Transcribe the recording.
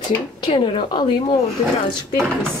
Kenara alayım, o orada birazcık beklesin.